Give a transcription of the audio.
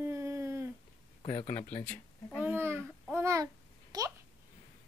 Cuidado con la plancha. ¿Una qué?